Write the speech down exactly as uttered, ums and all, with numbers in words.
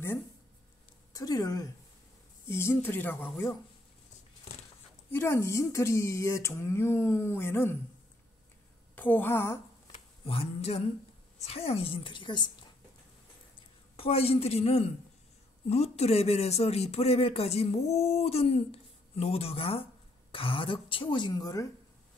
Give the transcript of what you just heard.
된 트리를 이진 트리라고 하고요. 이러한 이진 트리의 종류에는 포화, 완전, 사양 이진 트리가 있습니다. 포화 이진 트리는 root 레벨에서 leaf 레벨까지 모든 노드가 가득 채워진 것을.